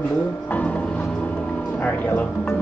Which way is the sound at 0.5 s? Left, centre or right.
Left.